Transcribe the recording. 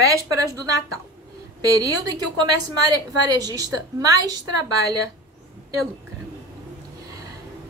Vésperas do Natal, período em que o comércio varejista mais trabalha e lucra.